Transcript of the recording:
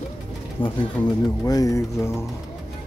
Nothing from the new wave though.